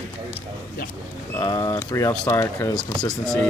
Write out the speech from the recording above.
Yeah. 3 Upstart because consistency.